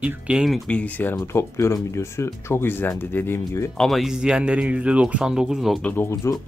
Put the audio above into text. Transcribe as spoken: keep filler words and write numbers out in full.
İlk gaming bilgisayarımı topluyorum videosu çok izlendi dediğim gibi. Ama izleyenlerin yüzde doksan dokuz nokta dokuzu.